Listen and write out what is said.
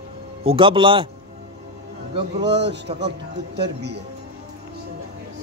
وقبله؟ قبله اشتغلت بالتربية.